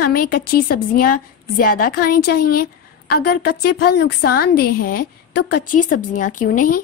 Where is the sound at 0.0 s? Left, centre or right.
Left.